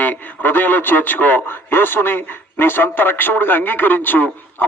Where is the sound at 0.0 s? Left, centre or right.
Left.